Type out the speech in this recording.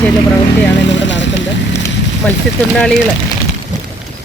ചെയ്യുന്ന പ്രവൃത്തിയാണ് ഇന്നിവിടെ നടക്കുന്നത്. മത്സ്യത്തൊഴിലാളികൾ.